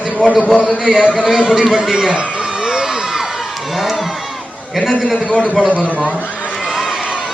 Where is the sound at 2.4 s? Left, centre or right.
Centre.